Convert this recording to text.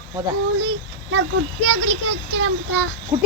மொத. நான் குட்டியா குளிக்க வைக்கிறேன். குட்டி.